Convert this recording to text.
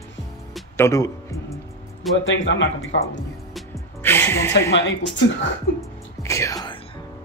Don't do it. Mm-mm. Well, things I'm not gonna be following you. She's gonna take my ankles too. God.